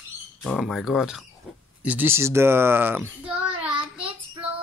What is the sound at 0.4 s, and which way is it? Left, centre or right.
Speech, centre.